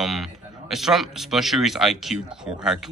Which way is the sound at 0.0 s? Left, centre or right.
Centre.